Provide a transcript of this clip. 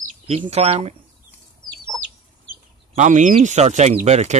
You can climb it. Mama, you need to start taking better care.